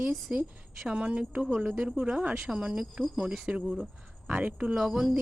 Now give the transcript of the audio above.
দিয়েছি সামান্য একটু হলুদের গুঁড়ো আর সামান্য একটু মরিচের গুঁড়ো আর একটু লবণ।